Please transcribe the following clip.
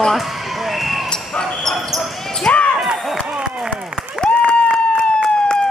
Yes!